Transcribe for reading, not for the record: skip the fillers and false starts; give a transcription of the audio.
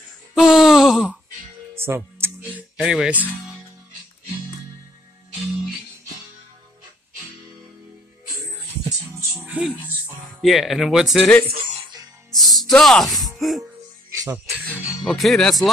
Oh! So, anyways. Yeah, and then what's in it? Stuff! So, okay, that's life.